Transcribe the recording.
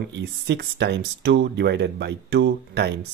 Is 6 times 2 divided by 2 times